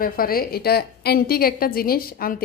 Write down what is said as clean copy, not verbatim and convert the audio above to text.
ব্যাপারে এটা অ্যান্টিক একটা জিনিস আনতে।